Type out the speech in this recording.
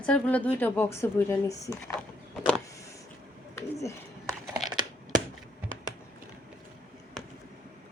আচারগুলো দুইটা বক্সে বইরা নিচ্ছি। এই যে।